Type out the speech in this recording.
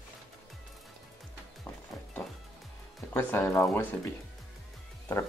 Perfetto. E questa è la USB.